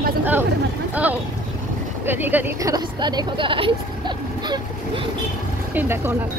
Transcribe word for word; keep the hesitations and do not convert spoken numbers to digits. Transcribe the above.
औ औ गली गली का रास्ता देखो गाइस। In the corner.